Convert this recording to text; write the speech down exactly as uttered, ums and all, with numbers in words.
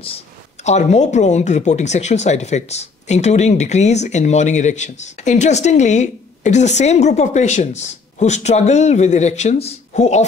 Are more prone to reporting sexual side effects, including decrease in morning erections. Interestingly, it is the same group of patients who struggle with erections who often